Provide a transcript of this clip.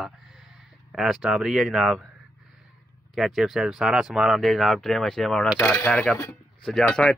اے سٹرابیری ہے جناب، کیچپ شیچپ سارا سامان آندے جناب، ٹرے شرے ہونا سارا ٹھہر کے سجاساں۔